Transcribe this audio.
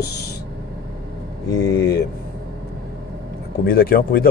E a comida aqui é uma comida